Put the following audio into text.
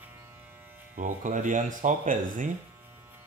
Vou clareando só o pezinho.